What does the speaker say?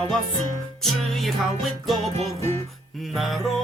Hałasu przyjechały do boru. Na.